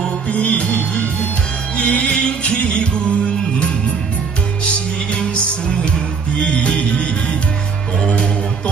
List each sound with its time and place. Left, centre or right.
0.3 s music: left
5.2 s music: left